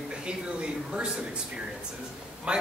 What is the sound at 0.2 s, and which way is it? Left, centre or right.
Speech, centre.